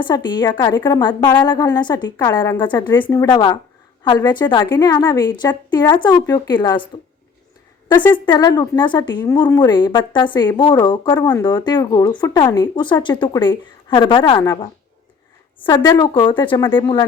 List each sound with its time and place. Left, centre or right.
0.0 s a woman's voice: centre
8.1 s a woman's voice: centre
15.7 s a woman's voice: centre